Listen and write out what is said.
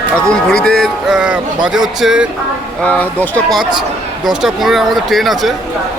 এখন ঘড়িতে বাজে হচ্ছে 10টা 5, 10টা 15 আমাদের ট্রেন আছে।